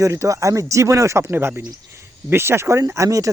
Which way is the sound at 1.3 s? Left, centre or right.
Right.